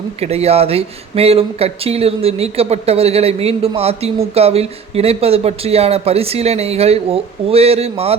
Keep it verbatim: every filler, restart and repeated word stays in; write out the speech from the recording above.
கிடையாது. மேலும் கட்சியிலிருந்து நீக்கப்பட்டவர்களை மீண்டும் அதிமுகவில் இணைப்பது பற்றியான பரிசீலனைகள் ஒவ்வேறு மாத.